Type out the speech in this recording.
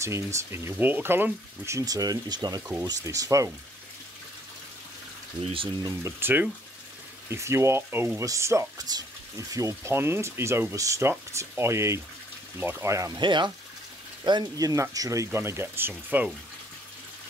In your water column, which in turn is going to cause this foam. Reason number two, if you are overstocked. If your pond is overstocked, that is like I am here, then you're naturally going to get some foam.